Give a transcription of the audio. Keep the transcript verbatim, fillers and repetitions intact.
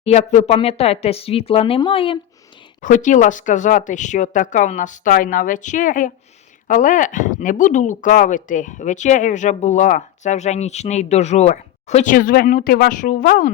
Як ви пам'ятаєте, світла немає. Хотіла сказати, що така в нас тайна вечеря, але не буду лукавити, вечеря вже була, це вже нічний дожор. Хочу звернути вашу увагу.